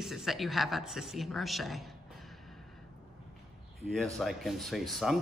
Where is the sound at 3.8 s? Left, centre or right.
Centre.